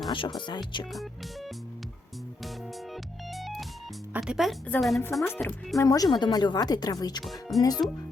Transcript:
Нашого зайчика. А тепер зеленим фломастером ми можемо домалювати травичку. Внизу.